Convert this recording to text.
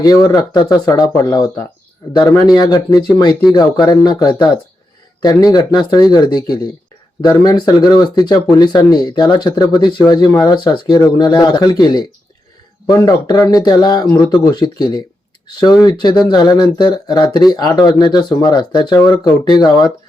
जागेवर रक्ताचा सडा पडला होता. दरम्यान या घटनेची माहिती गावकऱ्यांना कळताच त्यांनी घटनास्थळी गर्दी केली. दरम्यान सलगर वस्तीच्या पोलिसांनी त्याला छत्रपती शिवाजी महाराज शासकीय रुग्णालयात दाखल केले, पण डॉक्टरांनी त्याला मृत घोषित केले. शवविच्छेदन झाल्यानंतर रात्री 8 वाजण्याच्या सुमारास त्याच्यावर कवठे गावात.